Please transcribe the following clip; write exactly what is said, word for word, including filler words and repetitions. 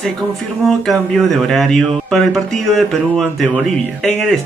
Se confirmó cambio de horario para el partido de Perú ante Bolivia en el